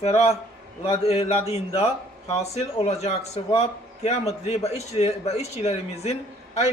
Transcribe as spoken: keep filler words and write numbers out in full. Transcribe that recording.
Ferahladığında hasıl olacak sevap kıymetli bağışçılarımızın.